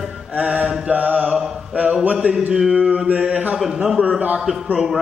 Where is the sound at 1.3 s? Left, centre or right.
Centre.